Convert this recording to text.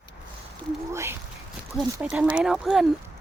โอ้ย เพื่อนไปทางไหนเนาะเพื่อน